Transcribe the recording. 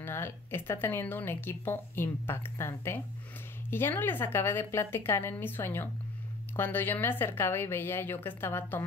Está teniendo un equipo impactante. Y ya no les acabé de platicar en mi sueño cuando yo me acercaba y veía yo que estaba tomando.